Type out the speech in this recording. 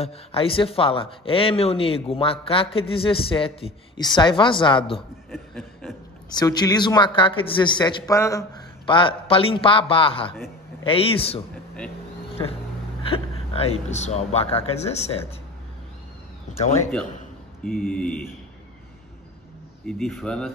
Aí você fala, é meu nego, macaca 17, e sai vazado. Você utiliza o macaca 17 para limpar a barra. É isso? Aí, pessoal, macaca 17. Então é. Então, e de forma.